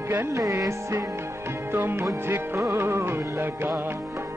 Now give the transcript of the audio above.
गले से तो मुझको लगा।